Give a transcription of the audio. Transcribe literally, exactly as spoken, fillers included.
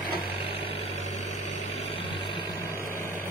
(no speech)